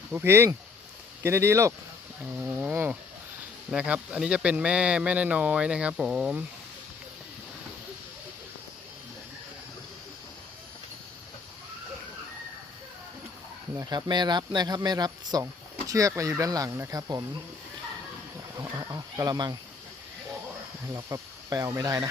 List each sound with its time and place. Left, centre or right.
0.1 s speech: right
2.2 s livestock: right
3.7 s speech: centre
13.9 s speech: right
15.9 s speech: right
18.5 s speech: right
19.3 s speech: right
20.8 s speech: right